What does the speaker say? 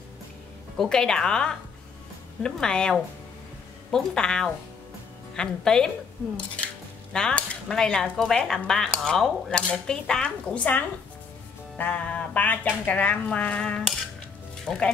Củ cây đỏ, nấm mèo, bún tàu, hành tím. Đó, ở đây là cô bé làm 3 ổ là 1,8 kg củ sắn, là 300 gram củ cải.